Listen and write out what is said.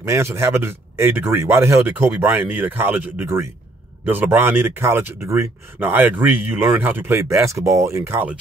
Man should have a degree. Why the hell did Kobe Bryant need a college degree? Does LeBron need a college degree? Now, I agree you learn how to play basketball in college.